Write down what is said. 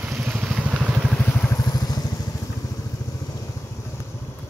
(no speech)